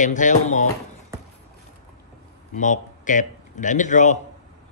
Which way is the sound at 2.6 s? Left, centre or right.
Left.